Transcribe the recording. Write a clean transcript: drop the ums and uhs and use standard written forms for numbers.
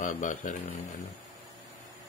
Makabasa rin ng ano.